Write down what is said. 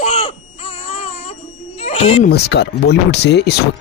तो नमस्कार, बॉलीवुड से इस वक्त।